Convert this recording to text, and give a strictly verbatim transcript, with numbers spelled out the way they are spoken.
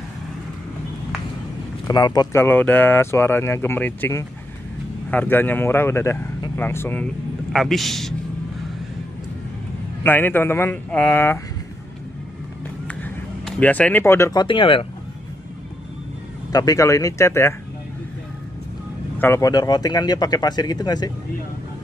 Knalpot kalau udah suaranya gemericing, harganya murah, udah dah langsung habis. Nah ini teman-teman, uh, biasa ini powder coating ya, Wel? Tapi kalau ini cat ya. Kalau powder coating kan dia pakai pasir gitu nggak sih? Iya.